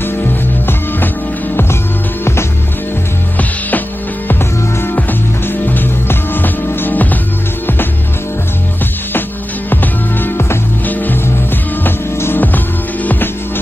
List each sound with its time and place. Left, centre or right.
5.7 s music: left
9.7 s music: left
11.8 s music: left